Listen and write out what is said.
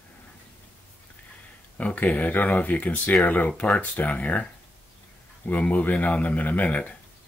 Okay, I don't know if you can see our little parts down here. We'll move in on them in a minute.